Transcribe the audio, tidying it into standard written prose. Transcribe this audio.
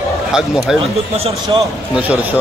حجمه حلو. عنده 12 شهر. 12 شهر.